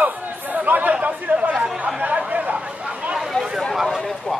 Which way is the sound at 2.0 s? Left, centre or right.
Right.